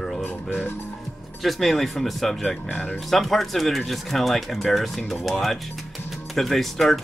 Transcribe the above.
A little bit. Just mainly from the subject matter. Some parts of it are just kind of like embarrassing to watch because they start